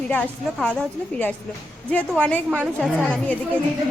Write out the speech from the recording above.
ফিরে আসছিল, খাওয়া দাওয়া হচ্ছিলো, ফিরে আসছিলো। যেহেতু অনেক মানুষ আছে। আর আমি এদিকে।